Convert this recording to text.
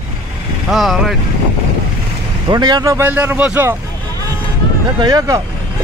Right, 2 గంటలకు బయలుదేరిన bus. ఏకో.